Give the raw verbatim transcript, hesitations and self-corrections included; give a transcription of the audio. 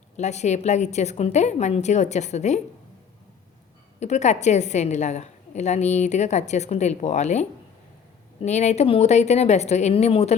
ఇలా షేప్ లాగా ఇచ్చేసుకుంటే మంచిగా వచ్చేస్తుంది. ఇప్పుడు కట్ చేసేయండి ఇలాగా, ఇలా నీట్గా కట్ చేసుకుంటూ వెళ్ళిపోవాలి. నేనైతే మూత అయితేనే బెస్ట్. ఎన్ని మూతలు.